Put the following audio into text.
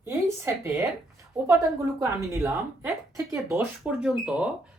এই সেটের উপাদানগুলোকে আমি নিলাম 1 থেকে 10 পর্যন্ত।